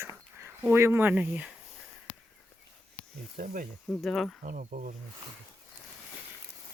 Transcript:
Ой, у мене є. І в тебе є? Да. А ну поверни сюди.